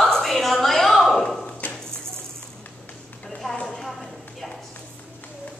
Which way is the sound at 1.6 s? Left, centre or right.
Left.